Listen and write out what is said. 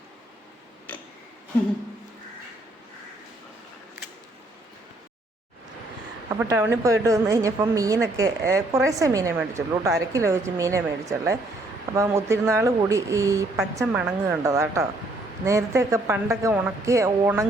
അപ്പോൾ ടൗണിൽ പോയിട്ട് വന്നു കഴിഞ്ഞപ്പം മീനൊക്കെ കുറേശ്ശെ മീനെ മേടിച്ചുള്ളൂ കേട്ടോ. 1/2 കിലോ വെച്ച് മീനെ മേടിച്ചുള്ളേ. അപ്പം ഒത്തിരി നാൾ കൂടി ഈ പച്ച മണങ്ങ് കണ്ടതാട്ടോ. നേരത്തെയൊക്കെ പണ്ടൊക്കെ ഉണങ്ങി.